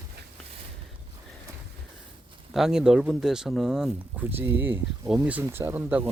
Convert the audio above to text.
땅이 넓은 데서는 굳이 어미순 자른다고.